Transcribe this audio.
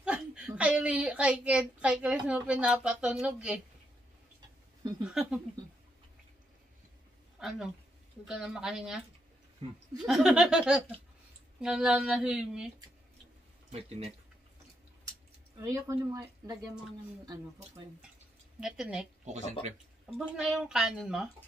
Kay Chris mo pinapatunog eh. Ano? Hindi ka na makahinga? Nananahimik. May tinik. Ayoko na mga, lagyan mo ng ano ko. Natinik. Cookies and cream. Ubos na yung kanin mo?